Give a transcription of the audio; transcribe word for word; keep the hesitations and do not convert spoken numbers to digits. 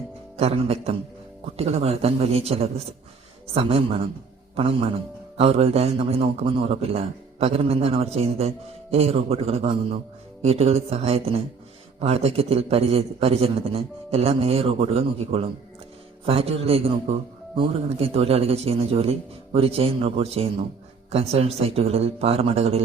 കാരണം വ്യക്തം. കുട്ടികളെ വളർത്താൻ വലിയ ചെലവ്, സമയം വേണം, പണം വേണം. അവർ വലുതായാൽ നമ്മളെ നോക്കുമെന്ന് ഉറപ്പില്ല. പകരം എന്താണ് അവർ ചെയ്യുന്നത്? എ I റോബോട്ടുകളെ വാങ്ങുന്നു. വീട്ടുകളിൽ സഹായത്തിന്, വാർദ്ധക്യത്തിൽ പരിച പരിചരണത്തിന് എല്ലാം എ I റോബോട്ടുകൾ നോക്കിക്കൊള്ളും. ഫാക്ടറികളിലേക്ക് നോക്കൂ. നൂറുകണക്കിന് തൊഴിലാളികൾ ചെയ്യുന്ന ജോലി ഒരു ജയന്റ് റോബോട്ട് ചെയ്യുന്നു. കൺസ്ട്രക്ഷൻ സൈറ്റുകളിൽ, പാറമടകളിൽ.